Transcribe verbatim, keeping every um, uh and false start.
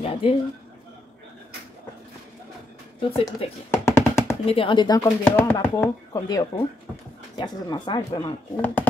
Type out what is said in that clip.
Regardez. Tout se pou tèk. Mete an dedan kòm deyò, anba po, kòm deyò po. Se asezonman sa, li vrèman gou.